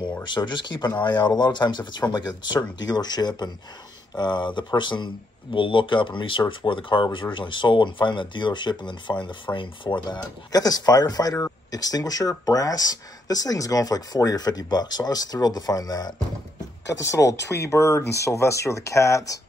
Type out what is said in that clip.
So just keep an eye out. A lot of times if it's from like a certain dealership and the person will look up and research where the car was originally sold and find that dealership and then find the frame for that. Got this firefighter extinguisher, brass. This thing's going for like 40 or 50 bucks, so I was thrilled to find that. Got this little Tweety Bird and Sylvester the Cat.